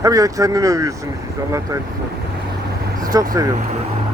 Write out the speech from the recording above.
Hep ya kendini övüyorsunuz işte. Allah hayırlısı olsun. Sizi çok seviyorum.